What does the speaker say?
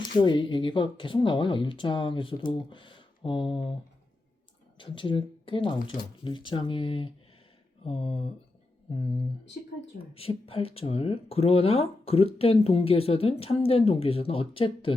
얘기가 계속 나와요. 1장에서도 전체적으로 꽤 나오죠. 1장에 18절. 18절. 그러나 그릇된 동기에서든 참된 동기에서든 어쨌든.